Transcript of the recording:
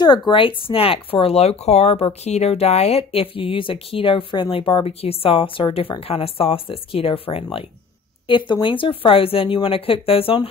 They're a great snack for a low carb or keto diet if you use a keto friendly barbecue sauce or a different kind of sauce that's keto friendly. If the wings are frozen, you want to cook those on